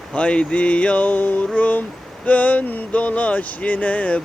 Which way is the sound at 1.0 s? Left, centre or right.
Left.